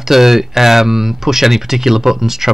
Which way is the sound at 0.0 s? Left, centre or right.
Centre.